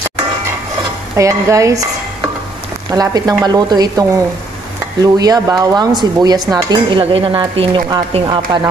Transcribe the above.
Ayan guys, malapit nang maluto itong luya, bawang, sibuyas natin. Ilagay na natin yung ating